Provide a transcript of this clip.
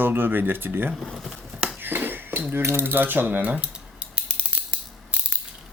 Olduğu belirtiliyor. Şimdi ürünümüzü açalım hemen.